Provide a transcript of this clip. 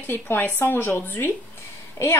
Les poinçons aujourd'hui. Et